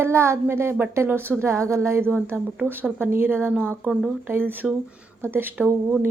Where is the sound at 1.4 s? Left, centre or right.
Right.